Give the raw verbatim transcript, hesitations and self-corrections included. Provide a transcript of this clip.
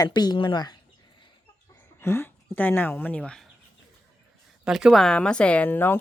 นปิงมันว่ะ ฮะอีตายเน่ามันนี่ว่ะ บัดคือว่ามาแสนน้อง